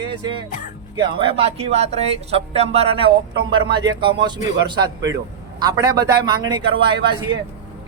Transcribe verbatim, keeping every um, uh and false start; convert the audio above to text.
એ છે કે હવે બાકી વાત રહી સપ્ટેમ્બર અને ઓક્ટોબરમાં જે કમોસમી વરસાદ પડ્યો, આપણે બધા માંગણી કરવા આવ્યા છીએ.